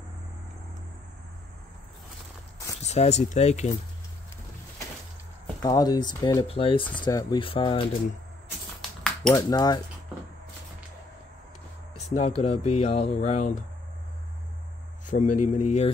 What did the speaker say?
Just has you thinking, all these abandoned places that we find and whatnot, it's not gonna be all around for many, many years.